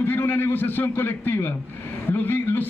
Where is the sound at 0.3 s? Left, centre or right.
Left.